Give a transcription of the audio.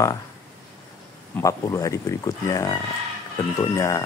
40 hari berikutnya bentuknya.